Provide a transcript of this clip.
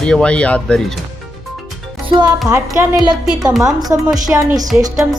કાર્યવાહી હાથ ધરી છે. શું આપ હાડકાને લગતી તમામ સમસ્યાઓની શ્રેષ્ઠતમ